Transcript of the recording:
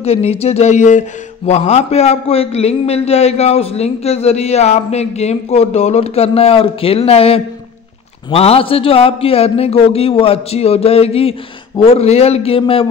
के नीचे जाइए, वहाँ पे आपको एक लिंक मिल जाएगा। उस लिंक के ज़रिए आपने गेम को डाउनलोड करना है और खेलना है। वहाँ से जो आपकी अर्निंग होगी वो अच्छी हो जाएगी। वो रियल गेम है।